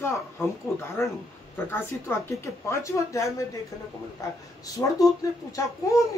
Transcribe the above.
हमको उदाहरण प्रकाशित वाक्य के 5वें अध्याय में देखने को मिलता है। स्वर्गदूत ने पूछा, कौन?